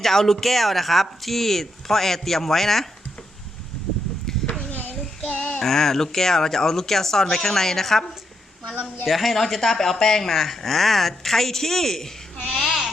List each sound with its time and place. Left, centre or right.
0.0 s speech: centre
4.3 s a sound: centre
4.7 s child singing: left
5.2 s child singing: left
5.6 s speech: centre
12.5 s a sound: centre